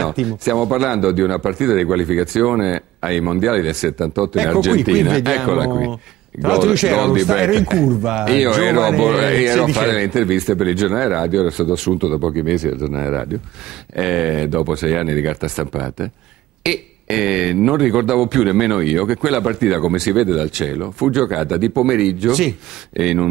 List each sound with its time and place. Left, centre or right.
0.0 s a man's voice: centre